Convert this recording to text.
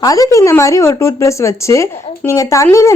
அதுக்கு இந்த மாதிரி ஒரு டூத் ப்ரஷ் வச்சு நீங்கள் தண்ணியில்